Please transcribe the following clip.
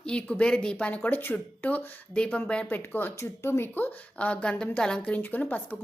ఈ కుబేర దీపాన్ని కూడా చుట్టూ దీపం చుట్టూ మీకు గంధంతో అలంకరించుకొని పసుపు.